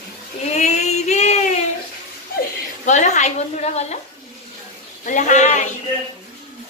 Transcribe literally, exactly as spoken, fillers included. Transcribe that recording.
এই রে, বলো হাই বন্ধুরা, বলো বলে হাই।